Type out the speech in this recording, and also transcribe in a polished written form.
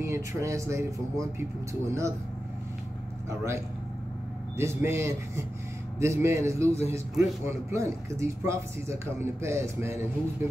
Being translated from one people to another. All right. This man is losing his grip on the planet because these prophecies are coming to pass, man. And who's been